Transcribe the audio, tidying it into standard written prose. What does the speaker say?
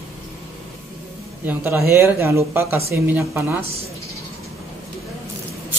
Yang terakhir, jangan lupa kasih minyak panas.